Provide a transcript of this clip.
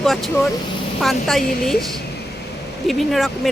বছর পান্তা ইলিশ, বিভিন্ন রকমের।